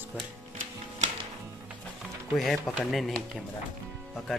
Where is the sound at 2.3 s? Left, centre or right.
Centre.